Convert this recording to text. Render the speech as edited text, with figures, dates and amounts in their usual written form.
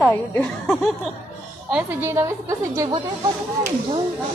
Tayo, di ba? Ayun si Jay, namiss ko si Jay. Buti pa si Jay.